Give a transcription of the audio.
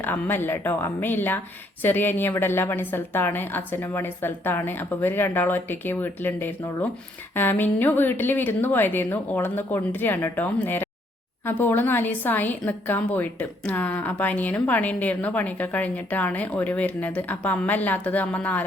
അമ്മ അല്ല കേട്ടോ, അമ്മയില്ല. ചെറിയ അനിയ ഇവിടെ എല്ലാ പണി സ്ഥലത്താണ്, അച്ഛനും പണി സ്ഥലത്താണ്. അപ്പോൾ ഇവർ രണ്ടാളും ഒറ്റയ്ക്ക് വീട്ടിലുണ്ടായിരുന്നുള്ളൂ. മിന്നു വീട്ടിൽ വിരുന്ന് പോയതായിരുന്നു. ഓളൊന്ന് കൊണ്ടുവരികയാണ് കേട്ടോ നേരെ. അപ്പോൾ ഓള് 4 ദിവസമായി നിൽക്കാൻ പോയിട്ട്. അപ്പോൾ അനിയനും പണിയുണ്ടായിരുന്നു. പണിയൊക്കെ കഴിഞ്ഞിട്ടാണ് ഓര് വരുന്നത്. അപ്പോൾ അമ്മ അല്ലാത്തത് അമ്മ